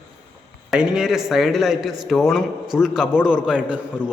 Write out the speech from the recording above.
dining area സൈഡിലായിട്ട് സ്റ്റോണും full cupboard വർക്കുമായിട്ട് ഒരു